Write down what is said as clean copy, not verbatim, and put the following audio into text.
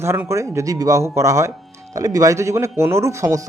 ধারণ করে যদি বিবাহ করা হয় তাহলে বিবাহিত জীবনে কোনোরূপ সমস্যা।